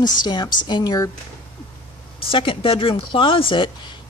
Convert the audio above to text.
Stamps in your second bedroom closet.